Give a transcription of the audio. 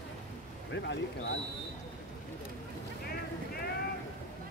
عيب عليك يا معلم.